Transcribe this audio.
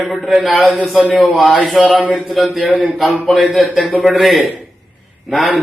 ಬಿಟ್ರೆ ನಾಳೆ ದಿವಸ ನೀವು ಐಷಾರಾಮ್ ಇರ್ತೀರ ಅಂತ ಹೇಳಿ ನಿಮ್ ಕಲ್ಪನೆ ಇದ್ರೆ ತೆಗೆದು ಬಿಡ್ರಿ. ನಾನ್.